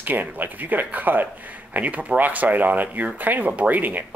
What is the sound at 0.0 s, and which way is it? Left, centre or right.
Speech, right.